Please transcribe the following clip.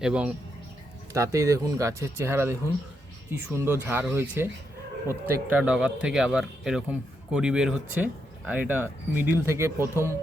এবং তাতেই দেখুন গাছের চেহারা দেখুন কি সুন্দর ঝাড় হয়েছে, প্রত্যেকটা ডগার থেকে আবার এরকম কড়ি বের হচ্ছে। আর এটা মিডিল থেকে প্রথম।